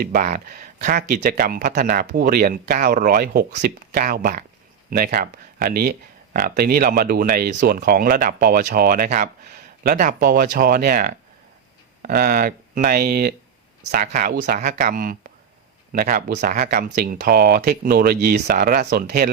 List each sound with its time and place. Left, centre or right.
0.0 s speech: right